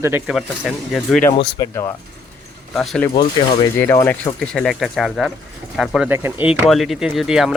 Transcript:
দেখতে পারতেছেন যে দুইটা মোসফেট দেওয়া। তো আসলে বলতে হবে যে এটা অনেক শক্তিশালী একটা চার্জার। তারপরে দেখেন এই কোয়ালিটিতে যদি আমরা